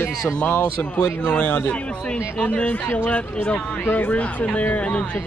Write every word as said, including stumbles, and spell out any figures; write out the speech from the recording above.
Getting some moss and putting it around it. She was saying, and then she'll let it'll grow roots in there, and then she'll.